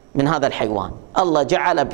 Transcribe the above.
من هذا الحيوان. الله جعل.